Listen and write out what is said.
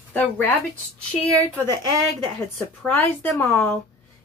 The rabbits cheered for the egg that had surprised them all.